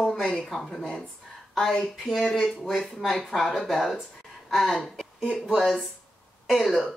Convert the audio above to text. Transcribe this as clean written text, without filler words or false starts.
Many compliments. I paired it with my Prada belt and it was a look.